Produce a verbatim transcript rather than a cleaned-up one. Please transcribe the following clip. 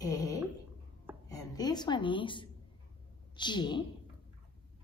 A, and this one is G.